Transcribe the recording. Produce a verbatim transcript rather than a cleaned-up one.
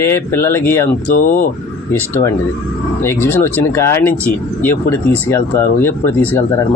పిల్లలకి ఎంతో ఇష్టం అండి ఇది. ఎగ్జిబిషన్ వచ్చిన కాడి నుంచి ఎప్పుడు తీసుకెళ్తారు, ఎప్పుడు తీసుకెళ్తారు అని.